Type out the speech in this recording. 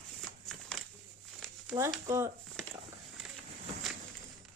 Легко так.